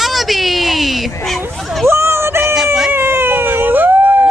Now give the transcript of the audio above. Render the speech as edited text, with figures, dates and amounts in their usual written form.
Wallaby! Wallaby!